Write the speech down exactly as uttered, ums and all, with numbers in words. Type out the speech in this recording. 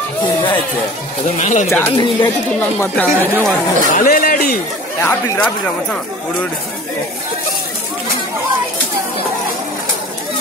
என்னாச்சு? ஏதோ மேல வந்து சாந்தி நேற்று சொன்னான்னு பார்த்தேன். தலையில அடி. ஆப்பிள் ஆப்பிள் மச்சான், ஓடு ஓடு.